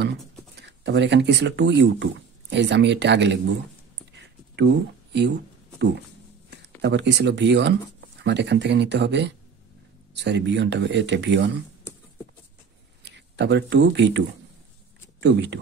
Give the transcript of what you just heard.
তারপর এখানে কি ছিল? Two you two, এই যে আমি এটা আগে লিখবো, two you two. তারপর কি ছিল? ভি ওয়ান, আমার এখান থেকে নিতে হবে, সরি, ভি ওয়ানটা এটা ভি ওয়ান, তারপরে two V two, two V two.